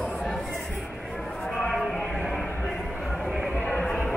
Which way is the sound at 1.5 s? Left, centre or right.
Centre.